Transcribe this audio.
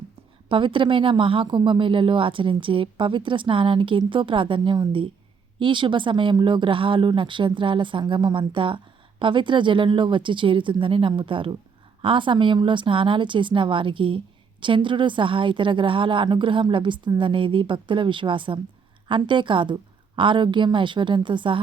పవిత్రమైన మహాకుంభమేళలో ఆచరించే పవిత్ర స్నానానికి ఎంతో ప్రాధాన్యం ఉంది. ఈ శుభ సమయంలో గ్రహాలు, నక్షత్రాల సంగమం అంతా పవిత్ర జలంలో వచ్చి చేరుతుందని నమ్ముతారు. ఆ సమయంలో స్నానాలు చేసిన వారికి చంద్రుడు సహా ఇతర గ్రహాల అనుగ్రహం లభిస్తుందనేది భక్తుల విశ్వాసం. అంతేకాదు, ఆరోగ్యం, ఐశ్వర్యంతో సహా.